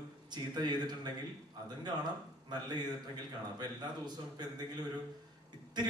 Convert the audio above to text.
ചീത്ത ചെയ്തിട്ടുണ്ടെങ്കിൽ അതും കാണാം, നല്ല ചെയ്തിട്ടുണ്ടെങ്കിൽ കാണാം. അപ്പൊ എല്ലാ ദിവസവും ഇപ്പൊ എന്തെങ്കിലും ഒരു ഇത്തിരി.